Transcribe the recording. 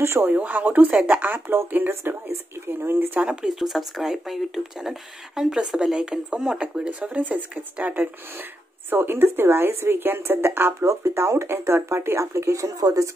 To show you how to set the AppLock in this device. If you're new in this channel, please do subscribe my YouTube channel and press the bell icon for more tech videos. So friends, let's get started. So in this device, we can set the AppLock without a third-party application for this.